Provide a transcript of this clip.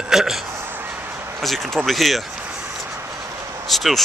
As you can probably hear, still